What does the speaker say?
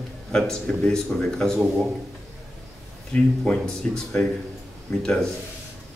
At a base of a castle wall, 3.65 meters.